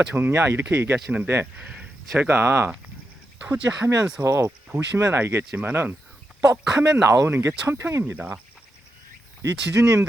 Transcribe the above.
적냐 이렇게 얘기하시는데, 제가 토지 하면서 보시면 알겠지만은 뻑하면 나오는 게 1000평입니다. 이 지주님.